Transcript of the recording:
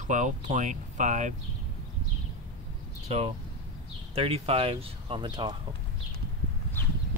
12.5. So 35s on the Tahoe.